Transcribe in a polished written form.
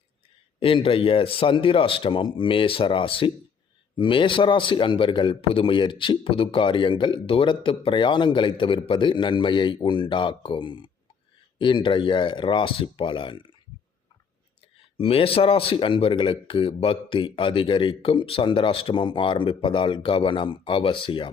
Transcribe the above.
இன்றைய சந்திராஷ்டமம் மேசராசி. மேசராசி அன்பர்கள் புது முயற்சி, புது காரியங்கள், தூரத்து பிரயாணங்களை தவிர்ப்பது நன்மையை உண்டாக்கும். இன்றைய ராசி பலன். மேசராசி அன்பர்களுக்கு பக்தி அதிகரிக்கும். சந்திராஷ்டமம் ஆரம்பிப்பதால் கவனம் அவசியம்.